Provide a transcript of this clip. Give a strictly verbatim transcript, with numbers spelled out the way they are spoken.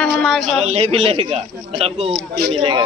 हमारे साथ। ले भी लेगा, आपको भी मिलेगा।